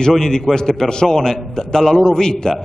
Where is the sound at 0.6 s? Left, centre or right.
Left.